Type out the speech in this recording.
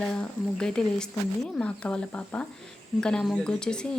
ముగ్గు అయితే వేస్తుంది మా అక్క వాళ్ళ పాప. ఇంకా నా ముగ్గు వచ్చేసి.